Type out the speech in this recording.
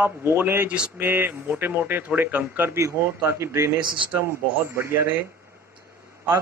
आप वो लें जिसमें मोटे मोटे थोड़े कंकर भी हों, ताकि ड्रेनेज सिस्टम बहुत बढ़िया रहे।